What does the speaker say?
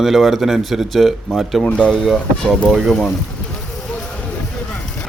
നിലവാരത്തിനനുസരിച്ച് മാറ്റമുണ്ടാകുക സ്വാഭാവികമാണ്.